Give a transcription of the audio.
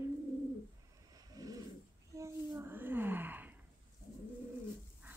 Yeah, you are.